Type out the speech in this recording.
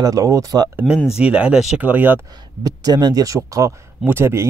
هذه العروض، فمنزل على شكل رياض بالثمن ديال شقه متابعين.